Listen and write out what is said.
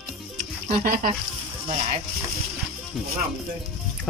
มาหลาย ของน้ำเลย